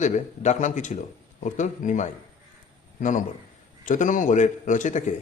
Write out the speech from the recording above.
দেবের ডাকনাম কি ছিল? উত্তর নিমাই। 9 নম্বর, চৈতন্যমঙ্গলের রচয়িতাকে?